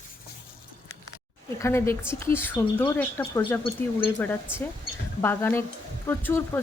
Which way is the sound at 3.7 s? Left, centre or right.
Left.